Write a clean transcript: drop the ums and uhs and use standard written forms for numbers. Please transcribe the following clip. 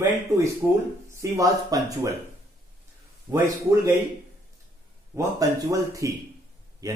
Went to school, she was punctual. वह school गई, वह पंचुअल थी।